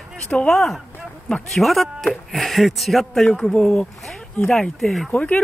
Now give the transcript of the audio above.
人は、際立って違った欲望を抱いて、小池。